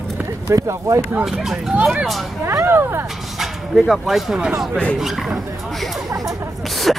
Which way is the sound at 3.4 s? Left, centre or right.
Centre.